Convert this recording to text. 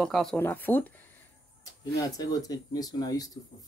Kam to una fud. Mi, a tɛl Gɔd tɛnki, mi una yus to fɔ.